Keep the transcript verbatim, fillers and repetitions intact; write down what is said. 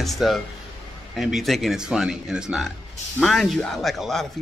Stuff and be thinking it's funny, and it's not. Mind you, I like a lot of